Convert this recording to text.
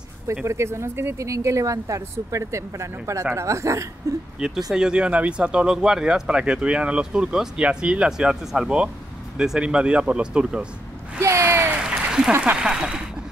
Pues porque son los que se tienen que levantar súper temprano para trabajar. Y entonces ellos dieron aviso a todos los guardias para que detuvieran a los turcos y así la ciudad se salvó de ser invadida por los turcos. ¡Yeah!